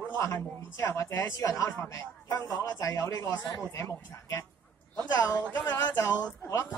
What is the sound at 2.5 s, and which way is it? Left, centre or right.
Speech, left.